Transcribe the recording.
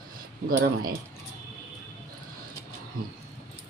गरम आहे.